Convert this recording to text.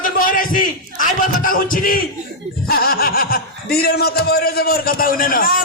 বই রয়েছি, আই বল কথা শুনছি নি। বীরের মতো বই রয়েছে, বর কথা শুনে না।